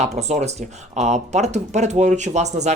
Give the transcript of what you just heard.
Прозорості, перетворюючи власне.